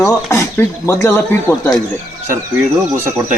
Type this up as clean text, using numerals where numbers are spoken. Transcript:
Feed ಮೊದಲೆಲ್ಲ feed ಕೊಡ್ತಾ ಇದ್ರಿ? ಸರ್, ಫೀಡು ಬೂಸ ಕೊಡ್ತಾ.